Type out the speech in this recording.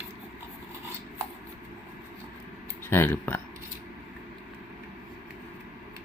ใช่หรือเปล่า